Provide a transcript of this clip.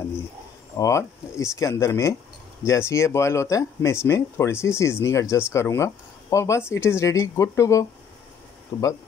है। और इसके अंदर में जैसे ये बॉयल होता है मैं इसमें थोड़ी सी सीजनिंग एडजस्ट करूँगा और बस it is ready, good to go. तो बस।